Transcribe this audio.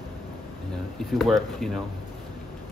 You know, if you work, you know.